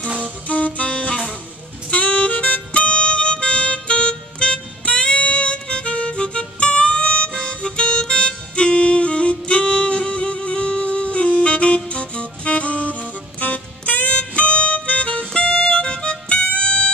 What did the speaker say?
(no speech)